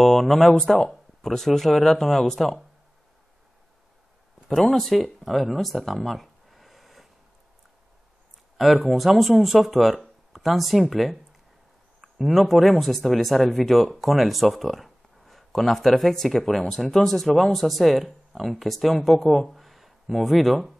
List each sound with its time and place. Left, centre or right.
0.0 s speech: centre
4.6 s speech: centre
8.5 s speech: centre